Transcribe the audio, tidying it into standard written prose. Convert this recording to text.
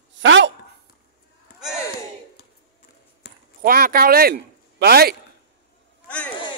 6. Khoa cao lên. 7.